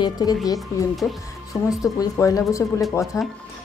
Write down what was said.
এ থেকে জেড পর্যন্ত সমস্ত পুজো, পয়লা বৈশাখ বলে কথা।